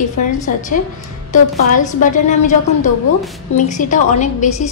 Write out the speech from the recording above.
Difference আছে। তো pulse বাটনে আমি যখন দেবো মিক্সিটা অনেক বেশি।